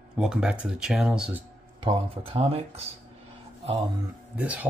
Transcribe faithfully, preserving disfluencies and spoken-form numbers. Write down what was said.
Welcome back to the channel. This is Prowling for Comics. Um, this